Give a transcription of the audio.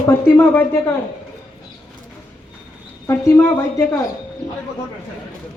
Pratima Vaidyakar. Pratima Vaidyakar.